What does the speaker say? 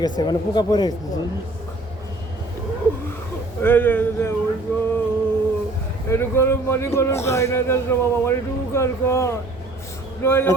গেছে, মানে পোকা পড়ে গেছে। একটু গরম পানি কোনো যায় না বাবা, আমার একটু উপকার কর। নইলে।